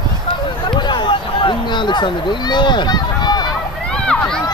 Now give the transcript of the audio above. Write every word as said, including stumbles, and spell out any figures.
In med Alexander, gå in med!